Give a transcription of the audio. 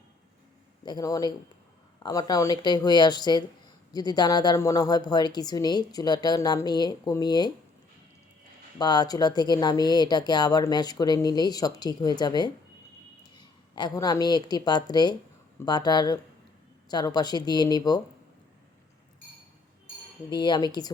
দেখেন আমারটা অনেকটাই হয়ে আসছে। যদি দানাদার মনে হয় ভয়ের কিছু নেই, চুলাটা নামিয়ে কমিয়ে বা চুলা থেকে নামিয়ে এটাকে আবার ম্যাশ করে নিলেই সব ঠিক হয়ে যাবে। এখন আমি একটি পাত্রে বাটার চারপাশে দিয়ে নিব। দিয়ে আমি কিছু